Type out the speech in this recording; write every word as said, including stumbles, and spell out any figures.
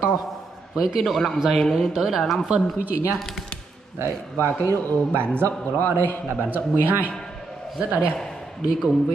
To với cái độ lọng dày lên tới là năm phân quý chị nhá. Đấy, và cái độ bản rộng của nó ở đây là bản rộng mười hai, rất là đẹp, đi cùng với.